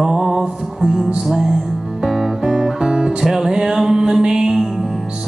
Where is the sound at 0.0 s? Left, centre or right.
Centre.